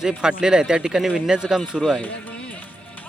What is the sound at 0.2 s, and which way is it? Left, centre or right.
Speech, centre.